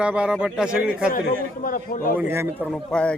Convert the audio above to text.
12 बट्टा सगळी खात्री. बघून घ्या मित्रांनो, पाया.